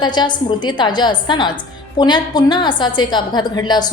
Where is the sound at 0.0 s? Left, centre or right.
Centre.